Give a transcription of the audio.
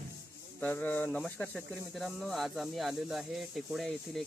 तर नमस्कार शेतकरी मित्रांनो, आज आम्ही आलेलो आहे टेकोड्या येथील एक.